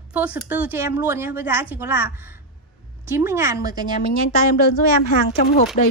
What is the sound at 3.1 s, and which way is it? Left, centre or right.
Speech, centre.